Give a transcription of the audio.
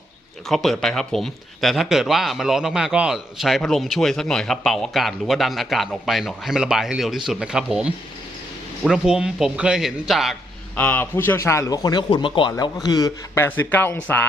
เขาเปิดไปครับผม แต่ถ้าเกิดว่ามันร้อนมากๆก็ใช้พัดลมช่วยสักหน่อยครับ เป่าอากาศหรือว่าดันอากาศออกไปหน่อยให้มันระบายให้เร็วที่สุดนะครับผม อุณหภูมิผมเคยเห็นจาก ผู้เชี่ยวชาญหรือว่าคนที่เขาขุดมาก่อนแล้วก็คือ 89 องศา